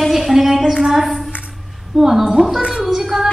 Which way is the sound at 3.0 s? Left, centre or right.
Centre.